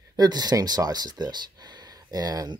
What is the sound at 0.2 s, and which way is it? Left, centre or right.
Speech, right.